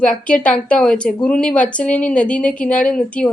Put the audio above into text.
વાક્ય ટાંકતા હોય છે. ગુરુની વાત્સલ્યની નદીને કિનારે નથી.